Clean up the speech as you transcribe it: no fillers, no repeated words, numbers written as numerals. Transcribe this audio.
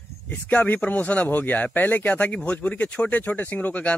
इसका भी प्रमोशन अब हो गया है। पहले क्या था कि भोजपुरी के छोटे छोटे सिंगरों का गाना।